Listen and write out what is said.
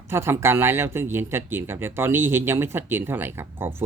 ถ้าทำการไลฟ์แล้วถึงเห็นชัดเจนครับแต่ตอนนี้เห็นยังไม่ชัดเจนเท่าไหร่ครับขอบ